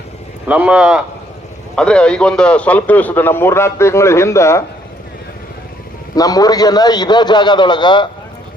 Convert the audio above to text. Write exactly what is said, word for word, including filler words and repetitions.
ನಮ್ಮ ಅಂದ್ರೆ ಈಗ ಒಂದು ಸ್ವಲ್ಪ ದಿವಸದ ನಮ್ಮ ಮೂರ್ನಾಲ್ಕು ತಿಂಗಳ ಹಿಂದ ನಮ್ಮ ಊರಿಗೇನ ಇದೇ ಜಾಗದೊಳಗ.